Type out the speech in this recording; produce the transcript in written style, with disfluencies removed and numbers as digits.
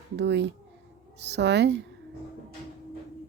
2 6।